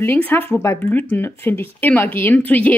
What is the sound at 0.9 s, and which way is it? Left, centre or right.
Speech, left.